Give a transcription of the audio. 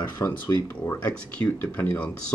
My front sweep or execute depending on